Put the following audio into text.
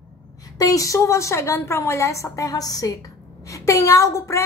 Tem chuva chegando para molhar essa terra seca. Tem algo